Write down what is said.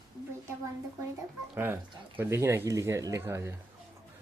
বইটা বন্ধ করে দেবো। হ্যাঁ, দেখি না কি লেখা আছে।